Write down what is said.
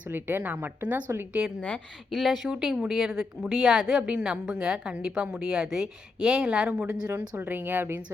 சொல்லிட்டு நான் மட்டும்தான் சொல்லிக்கிட்டே இருந்தேன். இல்லை ஷூட்டிங் முடியாது அப்படின்னு நம்புங்க, கண்டிப்பாக முடியாது. ஏன் எல்லோரும் முடிஞ்சிரும்னு சொல்கிறீங்க அப்படின்னு.